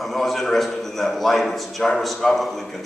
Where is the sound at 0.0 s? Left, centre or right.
Centre.